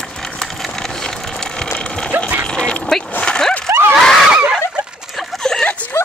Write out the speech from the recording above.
You bastard! Wait.